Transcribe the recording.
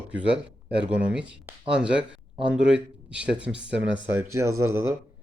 Güzel, ergonomik. Ancak Android işletim sistemine sahip cihazlarda da